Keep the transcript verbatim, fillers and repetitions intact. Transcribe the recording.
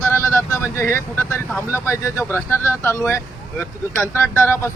करायला जातं. म्हणजे हे कुठंतरी थांबलं पाहिजे. जो भ्रष्टाचार चालू आहे कंत्राटदारापासून.